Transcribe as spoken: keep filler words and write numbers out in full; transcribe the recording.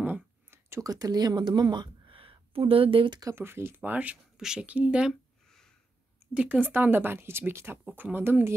Mu? Çok hatırlayamadım ama burada da David Copperfield var. Bu şekilde. Dickens'tan da ben hiçbir kitap okumadım.